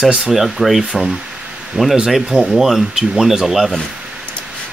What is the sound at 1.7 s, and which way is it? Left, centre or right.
Speech, right.